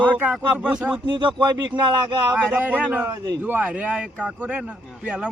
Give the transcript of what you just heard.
આ કાકો તો ભૂત ભૂતની તો કોઈ બીક ના લાગે આ બધા પાણી અરે રે ને, વાળવા જઈને. જો અરે આ એક કાકો રે ને પેલા.